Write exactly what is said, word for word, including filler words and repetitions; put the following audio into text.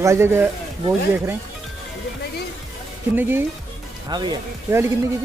Guys एक watch देख रहे हैं, कितने की? हाँ भैया। ये वाली कितने की थी?